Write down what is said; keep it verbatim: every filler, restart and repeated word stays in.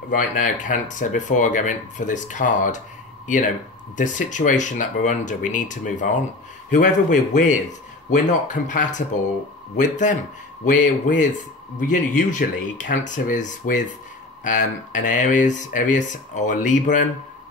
Right now, Cancer, before I go in for this card, you know, the situation that we're under, we need to move on. Whoever we're with, we're not compatible with them. We're with, you know, usually Cancer is with um, an Aries, Aries or Libran.